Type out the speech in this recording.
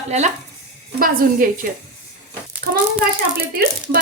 आपल्याला भाजून घ्यायचे आहेत. खमंग असे आपले तीळ.